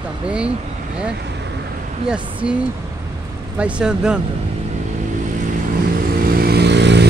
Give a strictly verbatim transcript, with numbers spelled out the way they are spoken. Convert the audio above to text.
Também, né? E assim vai se andando.